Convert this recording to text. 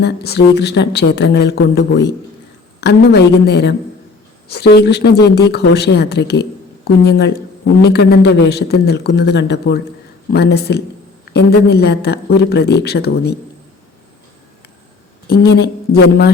ശ്രീകൃഷ്ണ ക്ഷേത്രങ്ങളിൽ കൊണ്ടുപോയി. അന്ന് വൈകുന്നേരം ശ്രീകൃഷ്ണ ജയന്തി ഘോഷയാത്രയ്ക്ക് കുഞ്ഞുങ്ങൾ ഉണ്ണിക്കണ്ണന്റെ വേഷത്തിൽ നിൽക്കുന്നത് കണ്ടപ്പോൾ മനസ്സിൽ എന്തെന്നില്ലാത്ത ഒരു പ്രതീക്ഷ തോന്നി. ഇങ്ങനെ.